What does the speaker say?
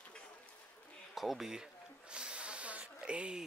Kobe. Hey.